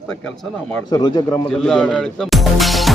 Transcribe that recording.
ಕೆಲಸ ನಾವು ಮಾಡ್ತೀವಿ. ರೋಜಾ ಗ್ರಾಮದಲ್ಲಿ ಜಿಲ್ಲಾ ಆಡಳಿತ.